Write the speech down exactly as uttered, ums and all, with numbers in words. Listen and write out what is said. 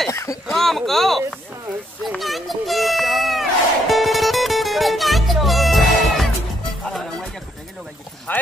काम करो।